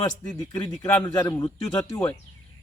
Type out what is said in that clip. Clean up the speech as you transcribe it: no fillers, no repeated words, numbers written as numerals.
વર્ષની દીકરી દીકરાનું જ્યારે મૃત્યુ થતું હોય.